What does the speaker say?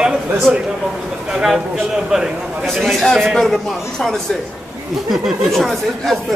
I look good, you know, I got a little butter, you know. I got His abs are better than mine. What you trying to say? You trying to say his abs better?